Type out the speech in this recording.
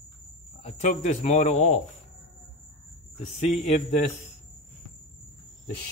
I took this motor off to see if the